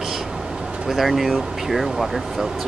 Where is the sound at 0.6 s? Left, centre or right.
Right.